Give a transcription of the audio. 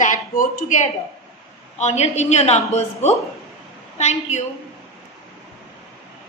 That go together in your numbers book. Thank you.